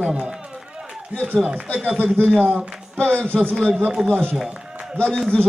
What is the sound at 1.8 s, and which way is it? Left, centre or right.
Speech, right.